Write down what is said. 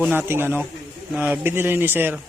Nating ano na binili ni sir.